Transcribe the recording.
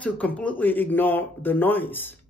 To completely ignore the noise.